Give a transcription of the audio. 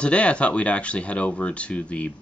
Today I thought we'd actually head over to the